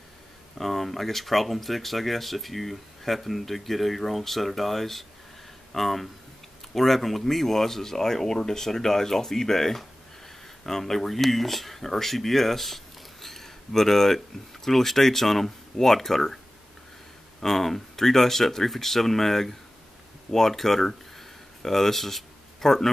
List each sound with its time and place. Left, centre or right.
0.6 s speech: centre
17.4 s speech: centre